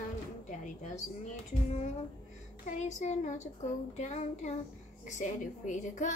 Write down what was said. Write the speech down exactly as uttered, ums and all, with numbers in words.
Daddy doesn't need to know. Daddy said not to go downtown. Said you're free to go.